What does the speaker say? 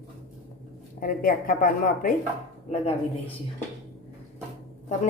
આ રીતે આખા પાનમાં આપણે લગાવી દઈશું. તમને.